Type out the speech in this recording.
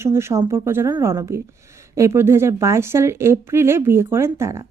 সঙ্গে সম্পর্ক জড়ান রণবীর। এরপর 2022 সালের এপ্রিলে বিয়ে করেন তারা।